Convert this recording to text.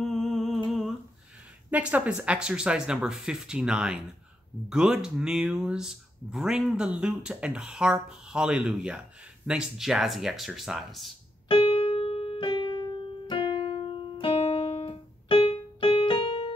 Next up is exercise number 59. Good news, bring the lute and harp, hallelujah. Nice jazzy exercise.